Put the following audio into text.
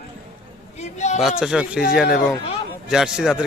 বাচ্চা সব ফ্রিজিয়ান এবং জার্সি জাতের।